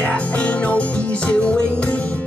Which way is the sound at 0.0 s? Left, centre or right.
Left.